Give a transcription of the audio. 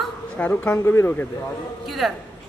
शाहरुख खान को भी रोके थे। किधर?